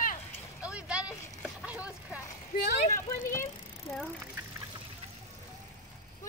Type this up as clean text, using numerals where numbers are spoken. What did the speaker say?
Oh, we better. I almost cracked. Really? We're not playing the game? No.